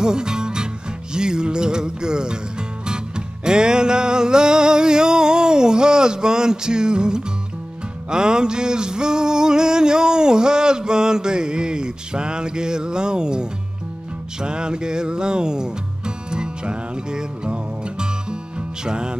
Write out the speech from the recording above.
You look good. And I love your husband too. I'm just fooling your husband, babe, trying to get along, trying to get along, trying to get along, trying.